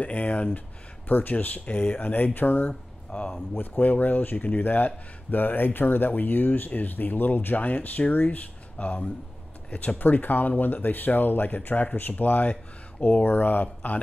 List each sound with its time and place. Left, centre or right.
0.0 s speech: left
1.0 s speech: left
1.3 s speech: left
3.1 s speech: left